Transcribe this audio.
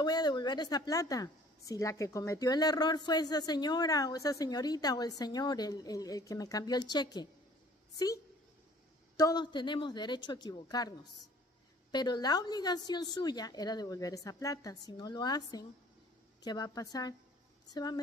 Voy a devolver esa plata si la que cometió el error fue esa señora o esa señorita o el señor, el que me cambió el cheque? Sí, todos tenemos derecho a equivocarnos, pero la obligación suya era devolver esa plata. Si no lo hacen, ¿qué va a pasar? Se va a